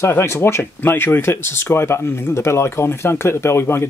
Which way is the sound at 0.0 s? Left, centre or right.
Left.